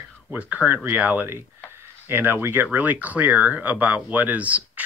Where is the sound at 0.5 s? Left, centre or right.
Right.